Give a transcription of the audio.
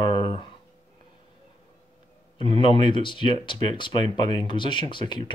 An anomaly that's yet to be explained by the Inquisition, because they keep